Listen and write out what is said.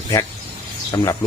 แพ็ค สำหรับ